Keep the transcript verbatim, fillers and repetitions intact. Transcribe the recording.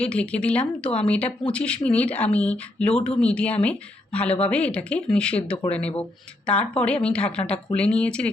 ঢেকে দিলাম। তো আমি এটা পঁচিশ মিনিট আমি লো টু মিডিয়ামে ভালোভাবে এটাকে আমি সেদ্ধ করে নেব। তারপরে আমি ঢাকনাটা খুলে নিয়েছি।